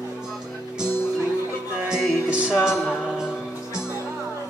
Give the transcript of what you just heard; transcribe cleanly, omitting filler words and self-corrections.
Tuwing kita'y kasama.